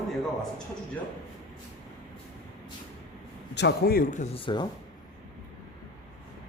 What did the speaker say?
얘가 와서 쳐주죠. 자, 공이 이렇게 섰어요.